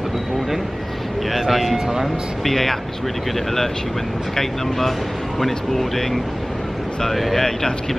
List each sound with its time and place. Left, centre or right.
1.3 s speech: centre
4.4 s speech: centre
7.3 s speech: left